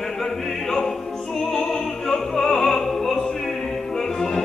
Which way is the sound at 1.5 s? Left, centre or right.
Centre.